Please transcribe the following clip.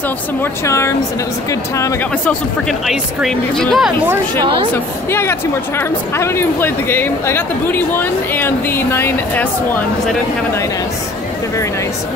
Some more charms, and it was a good time. I got myself some freaking ice cream because I'm a piece of shit also. You got more charms? Yeah, I got 2 more charms. I haven't even played the game. I got the booty one and the 9S one because I didn't have a 9S. They're very nice.